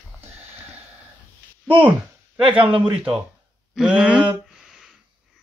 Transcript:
Bun, cred că am lămurit-o.